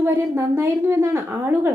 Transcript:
വാര്യർ നന്നായിരുന്നു എന്നാണ് ആളുകൾ.